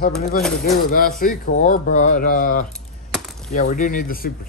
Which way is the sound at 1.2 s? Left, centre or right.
Left.